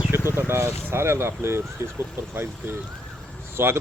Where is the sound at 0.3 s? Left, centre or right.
Right.